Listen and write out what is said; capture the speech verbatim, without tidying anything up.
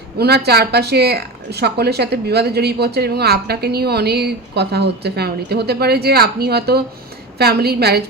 ওনার চারপাশে সকলের সাথে বিবাদে জড়িয়ে পড়ছেন এবং আপনাকে নিয়েও অনেক কথা হচ্ছে ফ্যামিলিতে। হতে পারে যে আপনি হয়তো ফ্যামিলির ম্যারেজ।